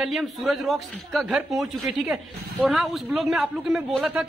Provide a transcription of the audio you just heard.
चलिए हम सूरज रॉक्स का घर पहुंच चुके हैं, ठीक है। और हाँ, उस ब्लॉग में आप लोग को मैं बोला था।